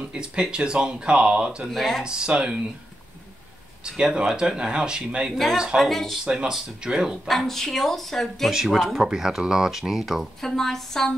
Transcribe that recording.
It's pictures on card and then sewn together. I don't know how she made those holes. They must have drilled that. And she also did Well, she would have probably had a large needle. For my son.